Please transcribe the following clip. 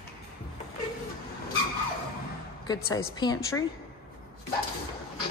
Good size pantry.